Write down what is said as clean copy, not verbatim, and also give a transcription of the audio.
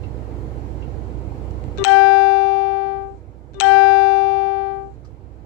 (no speech)